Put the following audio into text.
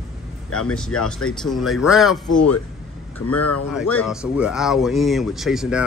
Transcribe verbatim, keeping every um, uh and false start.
Y'all make sure y'all stay tuned, lay round for it. Camaro on the way. Y'all, so we're an hour in with chasing down.